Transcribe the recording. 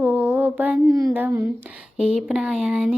ఓ బంధం ఈ ప్రాయానికి.